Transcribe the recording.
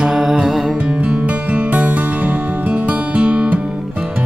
Time.